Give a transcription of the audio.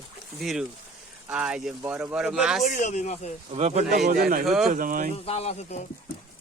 ভীরু। আর এই যে বড় বড় মাছ। ব্যাপারটা বোঝে নাই, বুঝছো জামাই? জাল আছে তো।